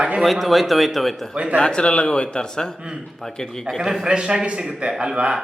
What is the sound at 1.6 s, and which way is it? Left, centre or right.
A man's voice, left.